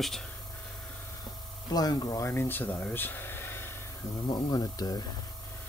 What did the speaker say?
Just blown grime into those, and then what I'm going to do